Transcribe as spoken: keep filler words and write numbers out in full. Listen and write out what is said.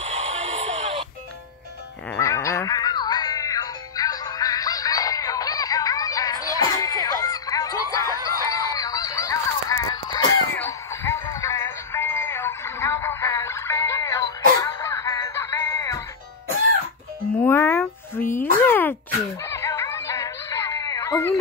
Uh, more free letters. Oh.